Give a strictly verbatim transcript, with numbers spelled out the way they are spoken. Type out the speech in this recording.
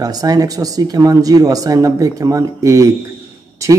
Sign एक सौ अस्सी के मान जीरो और साइन नब्बे के मान एक, ठीक।